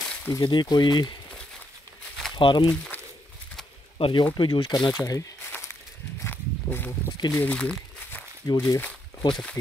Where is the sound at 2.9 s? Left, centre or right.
Left.